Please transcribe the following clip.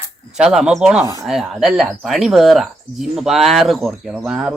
ഇൻഷാ അമ്മ പോണോ? അതല്ല, പണി വേറെ. ജിമ്മ് വയറ് കുറയ്ക്കണം, വയറ്.